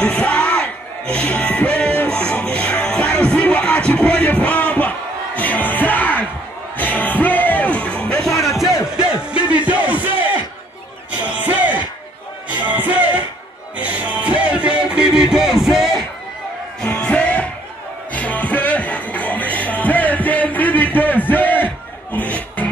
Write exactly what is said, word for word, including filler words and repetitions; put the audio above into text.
Bado siwaachi kwenye pamba. Side. Bro. Eh bwana, te, de, mimi ndo ze. Ze. Ze. Ze, de, mimi ndo ze. Ze. Ze. Ze, de, mimi ndo ze.